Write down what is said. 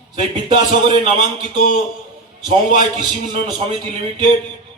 সেই বিদ্যাসাগরের নামাঙ্কিত সমবায় কৃষি উন্নয়ন সমিতি লিমিটেড।